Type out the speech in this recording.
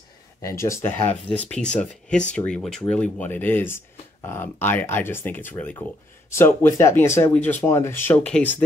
And just to have this piece of history, which really what it is, I just think it's really cool. So with that being said, we just wanted to showcase this.